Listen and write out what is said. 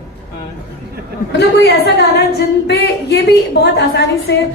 मतलब कोई ऐसा गाना जिन पे ये भी बहुत आसानी से।